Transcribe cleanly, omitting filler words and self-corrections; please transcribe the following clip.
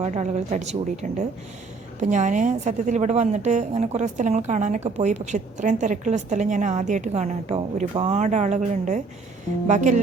ആളുകൾ തടിച്ചു കൂടിയിട്ടുണ്ട്. അപ്പം ഞാൻ സത്യത്തിൽ ഇവിടെ വന്നിട്ട് അങ്ങനെ കുറേ സ്ഥലങ്ങൾ കാണാനൊക്കെ പോയി. പക്ഷെ ഇത്രയും തിരക്കുള്ള സ്ഥലം ഞാൻ ആദ്യമായിട്ട് കാണാം കേട്ടോ. ഒരുപാട് ആളുകളുണ്ട്. ബാക്കി.